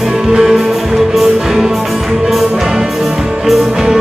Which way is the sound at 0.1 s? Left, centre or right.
Centre.